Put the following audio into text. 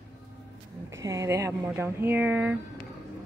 Okay, they have more down here.